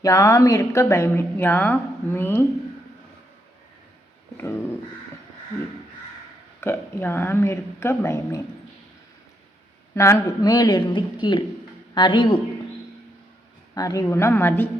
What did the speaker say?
யாமிருக்க பயமே. யா மீ யாமிருக்க பயமே. 4. மேலிருந்து கீழ். அறிவு. அறிவுனா மதி.